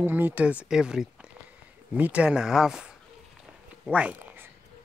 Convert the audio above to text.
Meters, every meter and a half. Why?